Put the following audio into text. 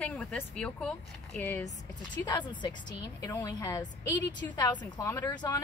Thing with this vehicle is it's a 2016. It only has 82,000 kilometers on